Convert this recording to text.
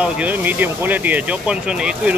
થયો. Medium quality છે, 5421.